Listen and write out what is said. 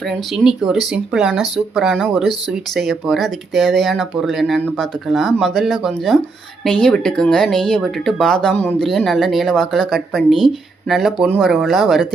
Friends, இன்றைக்கி ஒரு சிம்பிளான சூப்பரான ஒரு ஸ்வீட் செய்ய போகிறேன். அதுக்கு தேவையான பொருள் என்னென்னு பார்த்துக்கலாம். முதல்ல கொஞ்சம் நெய்யை விட்டுக்குங்க. நெய்யை விட்டுட்டு பாதாம் முந்திரியும் நல்லா நீள வாக்கில் கட் பண்ணி நல்லா பொன் வரவலாக வறுத்து.